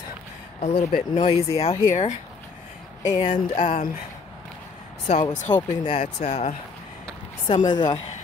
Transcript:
A little bit noisy out here, and so I was hoping that some of the